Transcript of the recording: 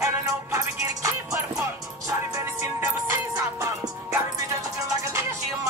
And I know Poppy get a kid for the party. Shawty barely seen the double C's, I bought her. Got a bitch that looking like a Leah, she a